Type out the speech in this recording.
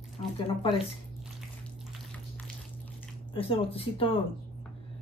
Aunque no parece. Ese botecito.